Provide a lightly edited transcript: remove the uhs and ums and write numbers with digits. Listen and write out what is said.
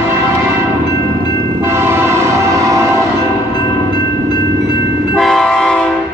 (no speech)